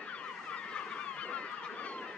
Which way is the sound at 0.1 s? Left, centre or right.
Left.